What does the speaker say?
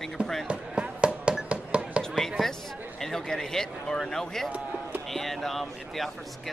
Fingerprint to Aphis, and he'll get a hit or a no hit. And if the officer gets